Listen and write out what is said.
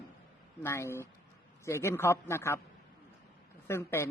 ใน เจเกนคล็อปนะครับ ซึ่งเป็น